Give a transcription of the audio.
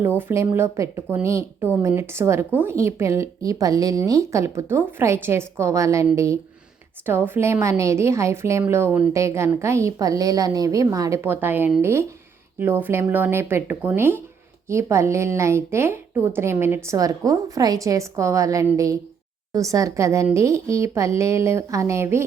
లో ఫ్లేమ్లో పెట్టుకుని 2 మినిట్స్ వరకు ఈ పల్లీల్ని కలుపుతూ ఫ్రై చేసుకోవాలండి. స్టవ్ ఫ్లేమ్ అనేది హై ఫ్లేమ్లో ఉంటే కనుక ఈ పల్లీలు అనేవి మాడిపోతాయండి. లో ఫ్లేమ్లోనే పెట్టుకుని ఈ పల్లీలను అయితే 2-3 మినిట్స్ వరకు ఫ్రై చేసుకోవాలండి. చూసారు కదండి, ఈ పల్లీలు అనేవి.